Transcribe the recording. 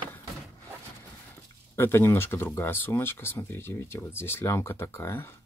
Это немножко другая сумочка. Смотрите, видите, вот здесь лямка такая.